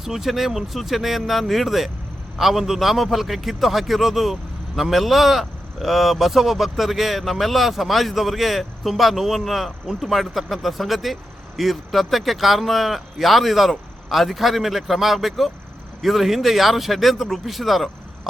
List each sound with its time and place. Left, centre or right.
0.0 s a man's voice: centre